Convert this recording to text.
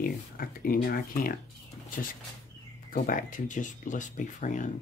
You. I can't just go back to just let's be friends.